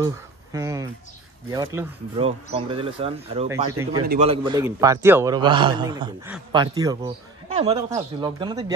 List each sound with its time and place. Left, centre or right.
0.0 s speech: centre
3.4 s a man's voice: centre